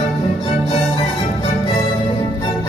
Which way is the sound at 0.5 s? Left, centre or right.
Left.